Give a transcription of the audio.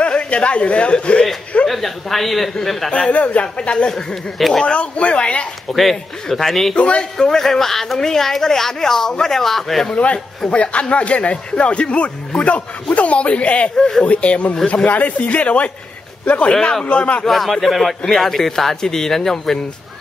จะได้อยู่แล้ว เฮ้ยเริ่มจากสุดท้ายนี่เลยเริ่มตัดได้ เออเริ่มจากไปตัดเลยกูขอร้องกูไม่ไหวแล้ว โอเค สุดท้ายนี้ รู้ไหม กูไม่เคยมาอ่านตรงนี้ไงก็เลยอ่านไม่ออกก็ได้ว่า แต่มึงรู้ไหมกูพยายามอั้นมากแค่ไหนแล้วที่พูดกูต้องมองไปถึงแอร์โอ้ยแอร์มันหมุนทำงานได้ซีเรียสเอาไว้ แล้วก็เห็นหน้ามึงลอยมา เดี๋ยวไปหมดเดี๋ยวไปหมดกูไม่อยาก การสื่อสารที่ดีนั้นย่อมเป็น